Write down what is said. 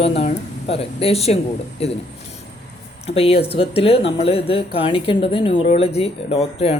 എന്നാണ് പറയുന്നത്. ദേഷ്യം കൂടും ഇതിന്. അപ്പോൾ ഈ അസുഖത്തിൽ നമ്മൾ ഇത് കാണിക്കേണ്ടത് ന്യൂറോളജി ഡോക്ടറെയാണ്.